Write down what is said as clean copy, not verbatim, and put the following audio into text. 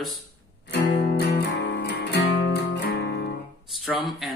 Strum and